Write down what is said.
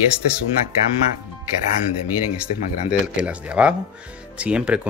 Y esta es una cama grande, miren, esta es más grande que las de abajo. Siempre con